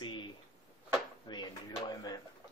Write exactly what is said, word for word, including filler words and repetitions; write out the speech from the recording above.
See the enjoyment.